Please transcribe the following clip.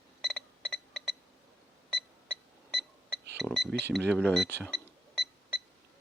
48 з'являється.